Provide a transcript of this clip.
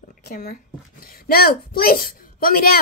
Camera. No, please, put me down.